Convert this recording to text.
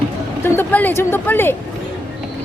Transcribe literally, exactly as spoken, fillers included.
좀 더 빨리, 좀 더 빨리.